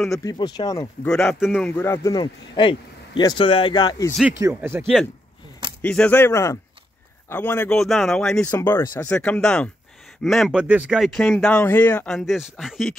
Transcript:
The People's Channel. Good afternoon, good afternoon. Hey, yesterday I got Ezekiel. He says, Abraham, I want to go down. I need some birds. I said, come down. Man, but this guy came down here and this, he